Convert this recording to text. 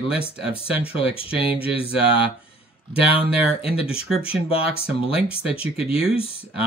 List of central exchanges down there in the description box, some links that you could use.